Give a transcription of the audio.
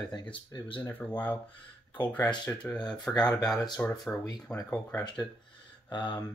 I think. It was in there for a while. Cold crashed it, forgot about it sort of for a week when I cold crashed it.